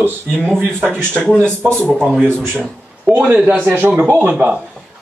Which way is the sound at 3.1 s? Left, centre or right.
Right.